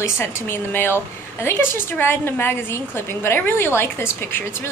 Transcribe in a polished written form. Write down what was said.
Sent to me in the mail. I think it's just a random magazine clipping, but I really like this picture. It's really